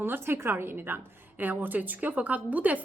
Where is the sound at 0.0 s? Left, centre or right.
Right.